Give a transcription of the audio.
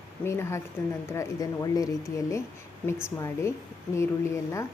ಮೀನು ಹಾಕಿದ ನಂತರ ಇದನ್ನು ಒಳ್ಳೆ ರೀತಿಯಲ್ಲಿ ಮಿಕ್ಸ್ ಮಾಡಿ ನೀರುಳ್ಳಿ ಎಲ್ಲ.